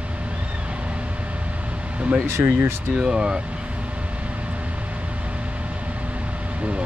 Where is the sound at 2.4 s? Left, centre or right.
Right.